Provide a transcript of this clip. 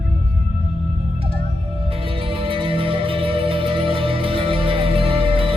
(no speech)